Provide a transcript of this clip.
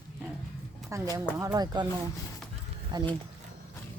ทางแดงหมอเฮาลอยก่อนหมู่ อันนี้